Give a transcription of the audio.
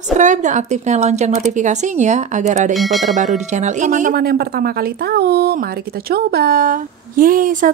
Subscribe dan aktifkan lonceng notifikasinya agar ada info terbaru di channel ini. Teman-teman yang pertama kali tahu, mari kita coba. Yeay, saat